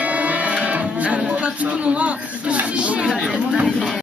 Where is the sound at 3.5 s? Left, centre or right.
Centre.